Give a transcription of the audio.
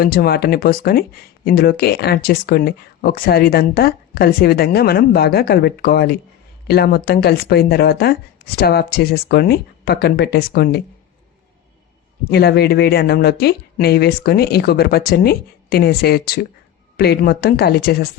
కొంచెం వాటర్ని పోసుకొని ఇందులోకి యాడ్ చేసుకోండి. ఒకసారి ఇదంతా కలిసే విధంగా మనం బాగా కలబెట్టుకోవాలి. ఇలా మొత్తం కలిసిపోయిన తర్వాత స్టవ్ ఆఫ్ చేసేసుకొని పక్కన పెట్టేసుకోండి. ఇలా వేడి వేడి అన్నంలోకి నెయ్యి వేసుకొని ఈ కొబ్బరి పచ్చడిని తినేసేయచ్చు. ప్లేట్ మొత్తం ఖాళీ చేసేస్తాం.